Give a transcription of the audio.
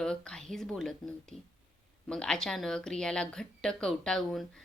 काहीच बोलत नव्हती. मग अचानक रियाला घट्ट कवटाळून.